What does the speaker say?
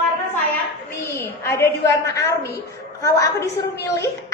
Warna sayang, nih ada di warna army. Kalau aku disuruh milih,